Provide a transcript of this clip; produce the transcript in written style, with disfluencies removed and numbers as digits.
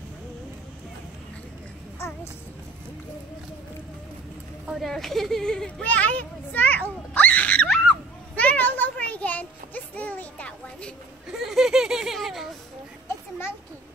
Oh, there. Wait, I start all over again. Just delete that one. It's a monkey.